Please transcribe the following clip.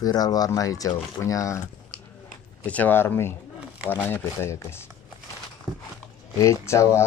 Viral warna hijau, punya hijau army, warnanya beda ya guys. Hijau.